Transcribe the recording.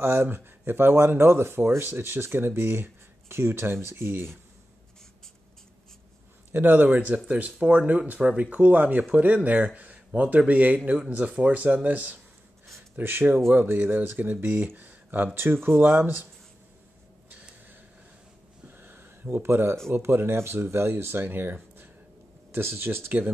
If I want to know the force, it's just going to be Q times E. In other words, if there's 4 newtons for every coulomb you put in there, won't there be 8 newtons of force on this? There sure will be. There's going to be 2 coulombs. We'll put an absolute value sign here. This is just giving